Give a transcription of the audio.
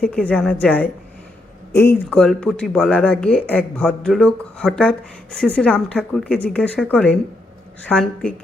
থেকে জানা যায়, এই গল্পটি বলার আগে এক ভদ্রলোক হঠাৎ শ্রী শ্রী রাম ঠাকুরকে জিজ্ঞাসা করেন, শান্তি।